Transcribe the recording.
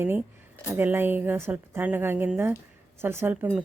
ಅದೆಲ್ಲ ಈಗ ಸ್ವಲ್ಪ ತಣ್ಣಗಾಗಿಂದ ಸ್ವಲ್ಪ ಸ್ವಲ್ಪ.